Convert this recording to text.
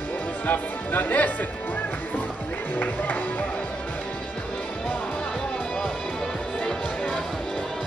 Na 10.